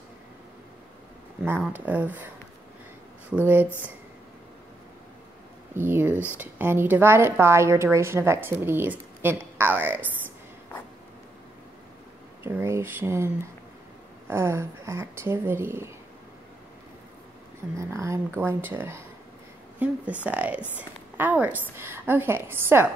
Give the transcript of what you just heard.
Amount of fluids used, and you divide it by your duration of activities in hours. Duration of activity. And then I'm going to emphasize hours. Okay, so.